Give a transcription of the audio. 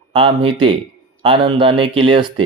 आम्ही ते आनंदाने केले असते.